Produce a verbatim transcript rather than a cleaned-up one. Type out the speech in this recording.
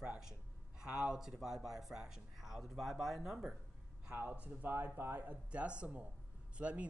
Fraction, how to divide by a fraction, how to divide by a number, how to divide by a decimal. So that means